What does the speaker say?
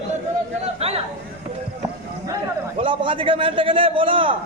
বলা বাঁ দিকে ম্যানটাকে নে বলা।